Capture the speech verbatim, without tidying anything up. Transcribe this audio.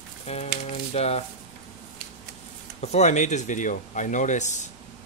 And uh, before I made this video, I noticed.